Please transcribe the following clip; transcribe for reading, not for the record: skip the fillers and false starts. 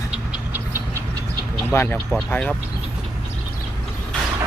ถึงบ้านอย่างปลอดภัยครับ